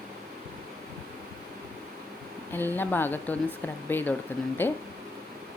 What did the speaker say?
എല്ലാ ഭാഗത്തും ഒന്ന് സ്ക്രബ് ചെയ്ത് കൊടുക്കുന്നുണ്ട്.